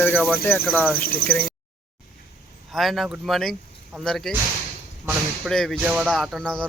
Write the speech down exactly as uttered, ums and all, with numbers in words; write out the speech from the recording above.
కాబట్టి అక్కడ stickering. Hi అన్న, గుడ్ మార్నింగ్ అందరికీ. మనం ఇప్పుడే విజయవాడ ఆటోనగర్.